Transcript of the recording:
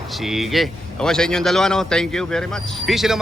Sige. Okay sa inyong dalawa, no? Thank you very much. Peace. Hello.